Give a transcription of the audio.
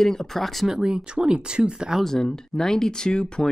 Getting approximately 22,092.